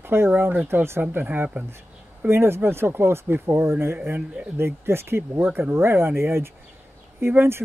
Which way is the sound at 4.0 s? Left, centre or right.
Right.